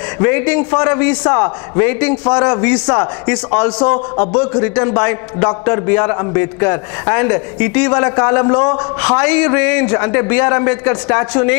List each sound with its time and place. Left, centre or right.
0.2 s a man's voice: left